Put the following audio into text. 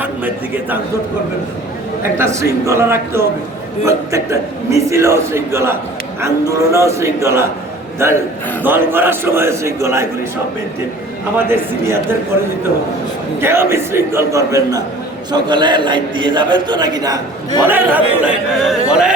সামনের দিকে যানজট করবেন না, একটা শৃঙ্খলা রাখতে হবে। প্রত্যেকটা মিছিলেও শৃঙ্খলা, আন্দোলনেও শৃঙ্খলা, দল করার সময় শৃঙ্খলা, এগুলি সব মেনটেন আমাদের সিনিয়রদের করে দিতে হবে। কেউ বিশৃঙ্খল করবেন না। সকলে লাইন দিয়ে যাবেন তো নাকি না? বলেন, হাত তুলে বলেন।